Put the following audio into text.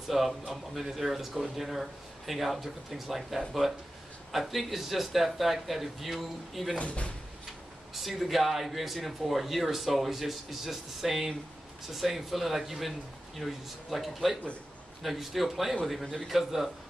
I'm in this area, let's go to dinner, hang out, different things like that. But I think it's just that fact that if you even see the guy, if you ain't seen him for a year or so, it's just the same, it's the same feeling like you've been, you know, like you played with him. You know, you're still playing with him, and then because the